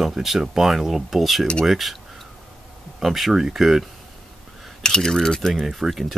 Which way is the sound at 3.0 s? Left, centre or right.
Centre.